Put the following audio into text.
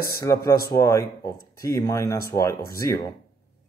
S Laplace y of t minus y of 0.